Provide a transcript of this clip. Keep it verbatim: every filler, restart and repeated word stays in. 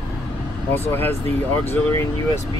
Also has the auxiliary and U S B.